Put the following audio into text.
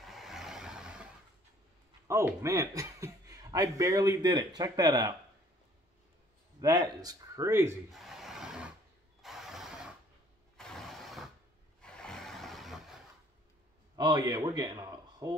Oh man, I barely did it. Check that out. That is crazy. Oh yeah, we're getting a whole